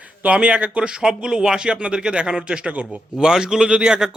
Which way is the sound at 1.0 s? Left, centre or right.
Centre.